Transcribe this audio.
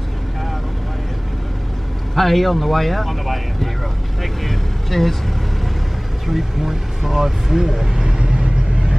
Card on the way out. Pay on the way out? On the way out. Yeah, right. Thank you. Cheers. 3.54.